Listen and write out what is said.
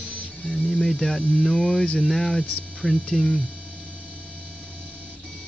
And it made that noise, and now it's printing.